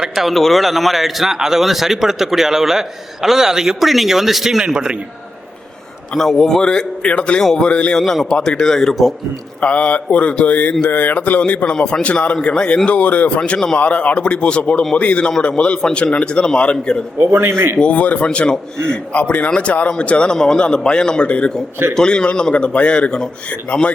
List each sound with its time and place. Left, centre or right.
0.3 s speech: centre
6.1 s a man's voice: centre; by 7.9 s left
7.9 s a man's voice: centre
9.6 s speech: left
11.6 s speech: centre
17.3 s speech: right
17.7 s speech: left
18.3 s speech: centre
19.1 s a man's voice: left